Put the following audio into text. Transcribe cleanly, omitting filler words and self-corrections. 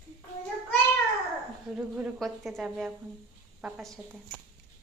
ঘুরু ঘুরু করতে যাবে এখন পাপার সাথে।